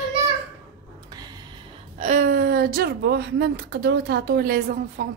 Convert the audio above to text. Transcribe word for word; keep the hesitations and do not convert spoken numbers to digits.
أه جربوه، même تقدروا تعطوه les enfants.